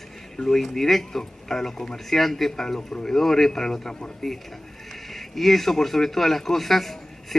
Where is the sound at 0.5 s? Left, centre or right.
Centre.